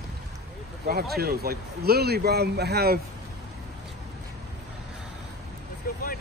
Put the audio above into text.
Bro, I have chills. Like, literally, bro, I have. Let's go find it.